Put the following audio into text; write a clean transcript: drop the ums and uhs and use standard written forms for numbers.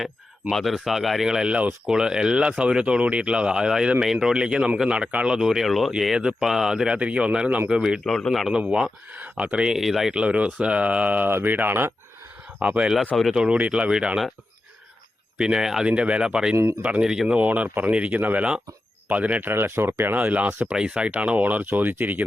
മദ്രസ കാര്യങ്ങളെല്ലാം, സ്കൂള്, എല്ലാ സൗകര്യത്തോടു കൂടിയിട്ടുള്ളതാണ്. അതായത് മെയിൻ റോഡിലേക്ക് നമുക്ക് നടക്കാനുള്ള ദൂരമേ ഉള്ളൂ. ഏത് പാതിരാത്രിക്ക് വന്നാലും നമുക്ക് വീട്ടിലോട്ട് നടന്നു പോവാം. അത്രയും ഇതായിട്ടുള്ള ഒരു വീടാണ്. അപ്പോൾ എല്ലാ സൗകര്യത്തോടു കൂടിയിട്ടുള്ള വീടാണ്. പിന്നെ അതിന്റെ വില പറഞ്ഞിരിക്കുന്ന, ഓണർ പറഞ്ഞിരിക്കുന്ന വില 18.5 ലക്ഷം റുപ്യാണ്. അത് ലാസ്റ്റ് പ്രൈസായിട്ടാണ് ഓണർ ചോദിച്ചിരിക്കുന്നത്.